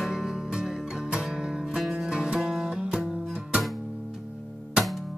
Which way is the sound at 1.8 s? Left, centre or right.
Centre.